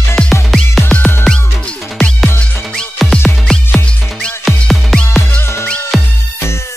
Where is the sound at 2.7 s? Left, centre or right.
Centre.